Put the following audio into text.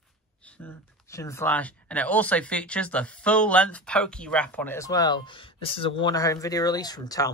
Sandslash. And it also features the full-length Pokewrap on it as well. This is a Warner Home Video release from Tal.